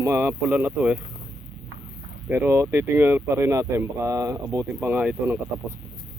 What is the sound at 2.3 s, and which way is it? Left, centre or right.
Speech, centre.